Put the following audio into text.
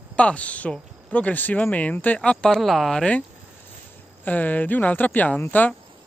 Passo progressivamente a parlare di un'altra pianta.